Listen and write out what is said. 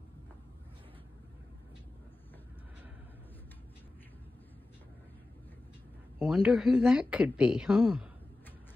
Wonder who that could be, huh?